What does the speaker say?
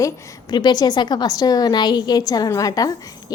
Prepare చేశాక first నాగికే ఇచ్చానమాట.